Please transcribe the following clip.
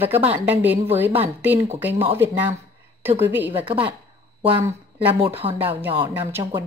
Và các bạn đang đến với bản tin của kênh Mõ Việt Nam. Thưa quý vị và các bạn, Guam là một hòn đảo nhỏ nằm trong quần